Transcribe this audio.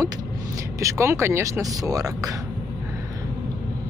Пешком, конечно, 40.